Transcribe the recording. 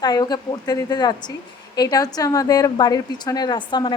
তাই ওকে পড়তে দিতে যাচ্ছি। এইটা হচ্ছে আমাদের বাড়ির পিছনের রাস্তা, মানে।